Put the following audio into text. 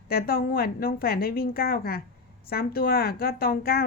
แต่ตองงวดน้องแฝดให้วิ่ง9ค่ะ3ตัวก็ตอง9